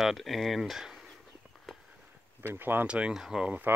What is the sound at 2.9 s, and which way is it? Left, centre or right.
Speech, centre.